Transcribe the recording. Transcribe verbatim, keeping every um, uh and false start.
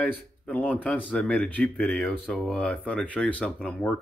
Guys, it's been a long time since I made a Jeep video, so uh, I thought I'd show you something I'm working